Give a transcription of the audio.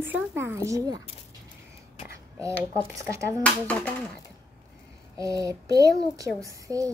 Funcionar, girar. Tá, o copo descartável não vou usar pra nada. Pelo que eu sei,